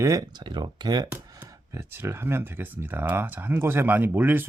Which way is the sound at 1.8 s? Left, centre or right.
Right.